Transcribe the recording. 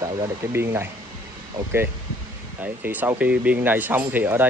Tạo ra được cái biên này. Ok. Đấy, thì sau khi biên này xong thì ở đây.